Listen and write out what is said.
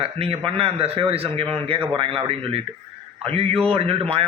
நீங்கள் பண்ண அந்த ஃபேவரிசம் கேம் அவங்க கேட்க போகிறாங்களா அப்படின்னு சொல்லிட்டு. ஐயோ அப்படின்னு சொல்லிட்டு மாயா.